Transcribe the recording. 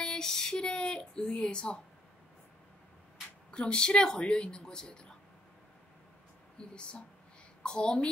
실에 의해서. 그럼 실에 걸려 있는 거지, 얘들아. 이해됐어? 거미.